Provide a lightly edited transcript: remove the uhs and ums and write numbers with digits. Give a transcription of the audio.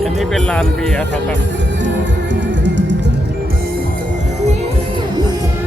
อันนี้เป็นลานเบียร์เขาครับ